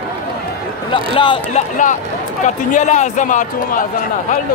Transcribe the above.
La ka ti nyɛ lala zamaatu ŋɔ maa zaŋ na hali ni.